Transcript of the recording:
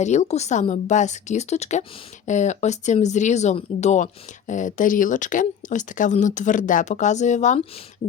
Тарілку саме без кісточки, ось цим зрізом до тарілочки, ось таке воно тверде, показую вам.